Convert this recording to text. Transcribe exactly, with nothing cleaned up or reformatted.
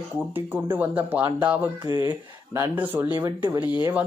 கூட்டிக் கொண்டு வந்த பாண்டாவுக்கு நன்றி சொல்லிவிட்டு வெளியே.